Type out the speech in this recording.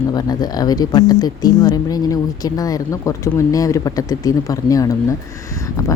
പറഞ്ഞത്. അവർ പട്ടത്തെത്തി എന്ന് പറയുമ്പോഴേ ഇങ്ങനെ ഊഹിക്കേണ്ടതായിരുന്നു, കുറച്ച് മുന്നേ അവർ പട്ടത്തെത്തി എന്ന് പറഞ്ഞു കാണുമെന്ന്. അപ്പോൾ.